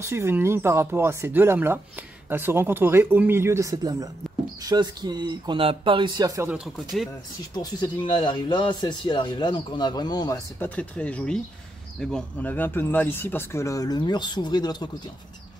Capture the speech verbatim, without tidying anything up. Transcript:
Suivre une ligne par rapport à ces deux lames-là, elle se rencontrerait au milieu de cette lame-là. Chose qu'on n'a pas réussi à faire de l'autre côté. Euh, si je poursuis cette ligne-là, elle arrive là, celle-ci, elle arrive là. Donc on a vraiment, bah, c'est pas très très joli. Mais bon, on avait un peu de mal ici parce que le, le mur s'ouvrait de l'autre côté en fait.